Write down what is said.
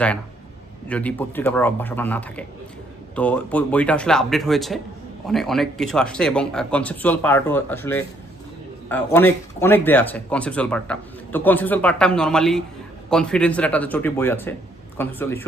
যায় না যদি পত্রিকা পড়ার অভ্যাস আপনার না থাকে। তো বইটা আসলে আপডেট হয়েছে, অনেক অনেক কিছু আসছে এবং কনসেপচুয়াল পার্টও আসলে অনেক অনেক দেয়া আছে কনসেপচুয়াল পার্টটা। তো কনসেপচুয়াল পার্টটা আমি নর্মালি কনফিডেন্সের একটা যে চটি বই আছে কনসেপচুয়াল ইস্যু।